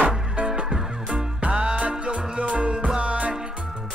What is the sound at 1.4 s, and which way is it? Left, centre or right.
Music, right.